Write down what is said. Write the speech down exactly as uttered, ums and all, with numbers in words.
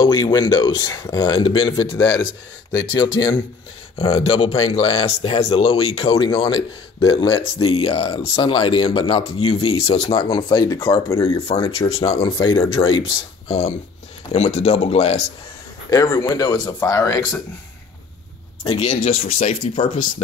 Low E windows, uh, and the benefit to that is they tilt in, uh, double pane glass that has the low E coating on it that lets the uh, sunlight in, but not the U V, so it's not gonna fade the carpet or your furniture. It's not gonna fade our drapes. Um, and with the double glass, every window is a fire exit. Again, just for safety purpose.